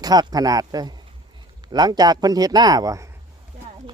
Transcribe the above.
คักขนาดเลย หลังจากเพิ่นเฮ็ดนาบ่ จ้าเฮ็